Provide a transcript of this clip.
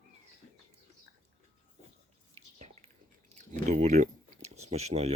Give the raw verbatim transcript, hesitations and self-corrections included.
Доволі смачна.